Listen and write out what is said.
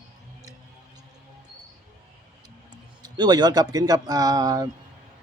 หรือว่ายอดกับกินกับ